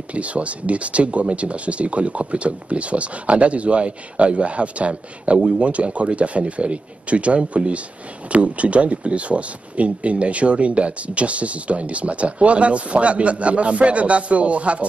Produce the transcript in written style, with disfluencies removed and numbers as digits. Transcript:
Police force. The state government in Osun State equally cooperated with the police force. And that is why, if I have time, we want to encourage Afenifere to join police, to join the police force in ensuring that justice is done in this matter. Well, I'm afraid that that's where we'll have to